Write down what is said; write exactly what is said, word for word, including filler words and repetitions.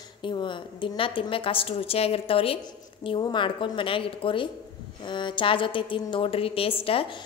ನೀವು ದಿನ ತಿನ್ಬೇಕು, ಅಷ್ಟು ರುಚಿಯಾಗಿರ್ತಾವ್ರಿ. ನೀವು ಮಾಡ್ಕೊಂಡು ಮನ್ಯಾಗ ಇಟ್ಕೋರಿ, ಚಾ ಜೊತೆ ತಿಂದು ನೋಡ್ರಿ ಟೇಸ್ಟ.